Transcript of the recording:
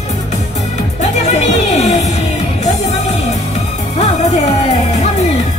多謝媽咪，多謝媽咪，好，多謝媽咪。